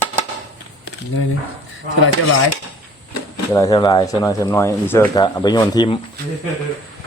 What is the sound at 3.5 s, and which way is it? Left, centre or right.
Speech, centre.